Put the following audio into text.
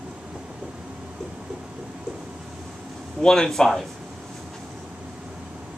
1 and 5.